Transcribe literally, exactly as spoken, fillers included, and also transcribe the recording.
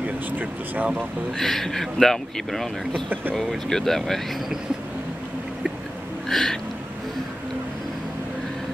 You gonna strip the sound off of this? No, I'm keeping it on there. It's always good that way.